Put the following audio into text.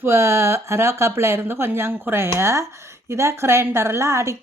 அரை கப்பில் இருந்து கொஞ்சம் குறைய இதை கிரைண்டரில்.